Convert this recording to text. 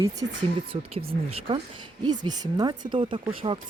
37% знижка. І з 18-го також акція.